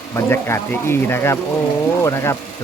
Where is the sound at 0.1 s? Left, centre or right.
Left.